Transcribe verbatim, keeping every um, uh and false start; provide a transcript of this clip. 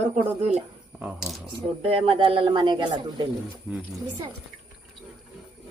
ಕೊಡೋದು ಇಲ್ಲ. ಹಾಂ ಹಾಂ. ದುಡ್ಡು ಮೊದಲೆಲ್ಲ ಮನೆಗೆಲ್ಲ ದುಡ್ಡೆಲ್ಲ. ಹ್ಞೂ ಹ್ಞೂ.